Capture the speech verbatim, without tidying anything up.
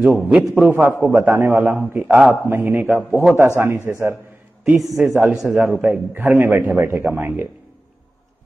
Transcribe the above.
जो with proof आपको बताने वाला हूं कि आप महीने का बहुत आसानी से सर तीस से चालीस हजार रुपए घर में बैठे बैठे कमाएंगे।